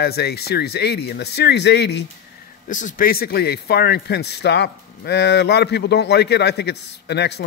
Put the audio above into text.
As a Series 80. And the Series 80, this is basically a firing pin stop. A lot of people don't like it. I think it's an excellent